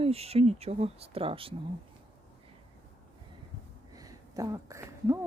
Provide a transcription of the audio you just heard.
Що нічого страшного. Так, ну.